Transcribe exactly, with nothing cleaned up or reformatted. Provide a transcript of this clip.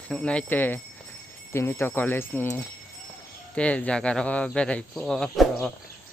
Nuknai te tini to college ni te jaga ro berai po.